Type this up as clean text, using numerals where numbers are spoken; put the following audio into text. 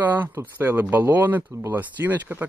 Тут стояли балони, тут була стіночка така.